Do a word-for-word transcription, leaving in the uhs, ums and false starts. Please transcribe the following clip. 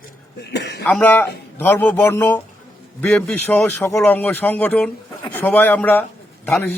আমরা ধর্ম, বর্ণ, বিএনপি সহ সকল অঙ্গ সংগঠন সবাই আমরা ধানের।